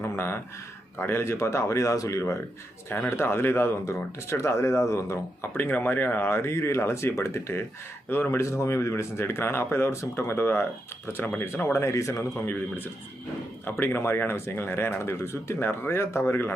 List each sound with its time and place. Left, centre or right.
0.0 s a sound: left
0.9 s speech: left
3.1 s speech: left
5.5 s speech: left
8.4 s speech: left
13.7 s speech: left